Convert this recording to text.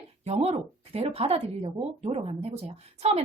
영어로 그대로 받아들이려고 노력을 한번 해보세요. 처음에는.